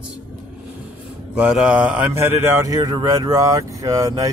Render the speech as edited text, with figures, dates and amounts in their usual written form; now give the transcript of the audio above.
But I'm headed out here to Red Rock. Nice.